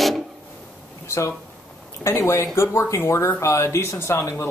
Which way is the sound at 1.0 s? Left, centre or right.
Left.